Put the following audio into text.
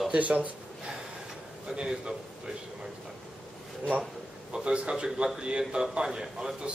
1000. To nie jest dobre podejście moim zdaniem. No. Bo to jest haczyk dla klienta, panie, ale to.